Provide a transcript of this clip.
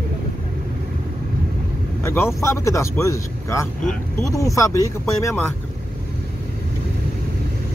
É igual a fábrica das coisas, carro, tudo um fabrica, põe a minha marca.